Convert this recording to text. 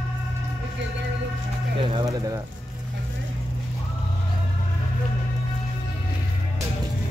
Kere ngai bale dega.